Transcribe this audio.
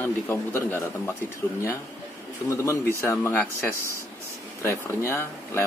Di komputer nggak ada tempat CD-ROM-nya, teman-teman bisa mengakses drivernya.